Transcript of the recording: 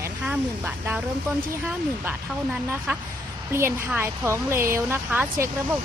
150,000 บาท ดาวน์เริ่มต้นที่ 50,000 บาทเท่านั้นนะคะ เปลี่ยนถ่ายของเหลวนะคะ เช็คระบบ